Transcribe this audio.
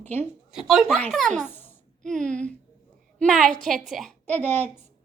Bugün Oyun parkına mı? Prenses. Marketi. Evet.